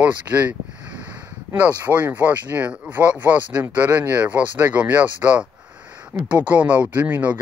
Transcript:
Polskiej na swoim właśnie własnym terenie własnego miasta pokonał tymi nogami.